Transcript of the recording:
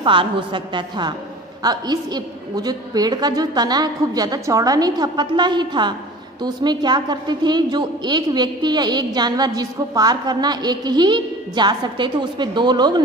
पार हो सकता था। अब इस वो जो पेड़ का जो तना है खूब ज़्यादा चौड़ा नहीं था, पतला ही था। तो उसमें क्या करते थे, जो एक व्यक्ति या एक जानवर जिसको पार करना एक ही जा सकते थे, उस पर दो लोग।